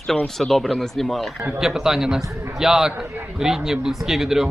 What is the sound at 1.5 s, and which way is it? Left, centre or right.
A man's voice, centre.